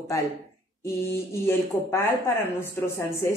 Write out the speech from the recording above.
Copal. Y el copal para nuestros ancestros.